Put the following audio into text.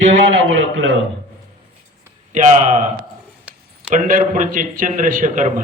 देवाला ओळखलं त्या पंढरपूरचे चंद्रशेखर.